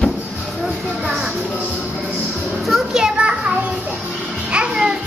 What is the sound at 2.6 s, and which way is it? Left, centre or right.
Children playing, centre.